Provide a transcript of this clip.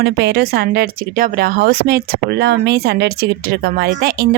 3 பேரும் சண்டை அடிச்சுக்கிட்டு அப்புறம் ஹவுஸ்மேட்ஸ் ஃபுல்லாவுமே சண்டை அடிச்சுக்கிட்டு இருக்க மாதிரி தான் இந்த.